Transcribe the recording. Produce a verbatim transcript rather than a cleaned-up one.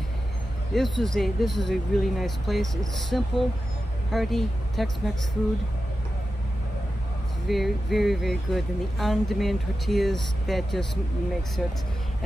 This was a this is a really nice place. It's simple, hearty Tex-Mex food. It's very, very, very good. And the on-demand tortillas, that just makes it.